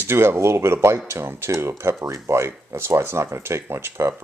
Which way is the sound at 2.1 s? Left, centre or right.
Right.